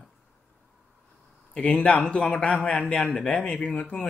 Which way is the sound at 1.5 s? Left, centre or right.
Centre.